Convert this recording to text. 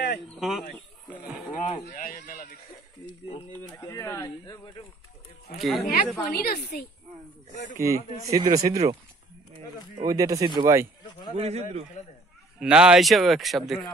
কি কি ছিদ্র ছিদ্র, ওই যেটা ছিদ্র ভাই। না, এইসব সব দেখ।